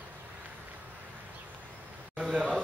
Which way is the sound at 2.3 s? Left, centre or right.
Right.